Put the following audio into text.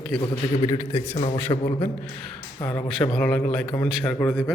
কে কোথা থেকে ভিডিওটি দেখছেন অবশ্যই বলবেন, আর অবশ্যই ভালো লাগলে like, comment, share করে দেবেন।